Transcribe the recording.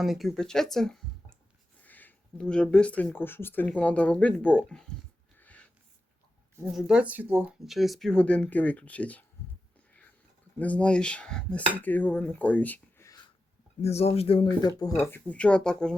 Вареників печеться. Дуже бистренько, шустренько треба робити, бо можу дати світло і через півгодинки виключити. Тут не знаєш, наскільки його вимикають. Не завжди воно йде по графіку. Вчора також.